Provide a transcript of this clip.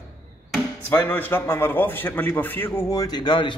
Zwei neue Schlampen haben wir drauf. Ich hätte mal lieber 4 geholt. Egal, ich